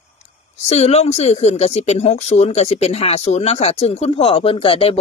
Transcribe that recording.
ซื้อลงซื้อขึ้นก็สิเป็น 60 ก็สิเป็น 50 เนาะค่ะ ซึ่งคุณพ่อเพิ่นก็ได้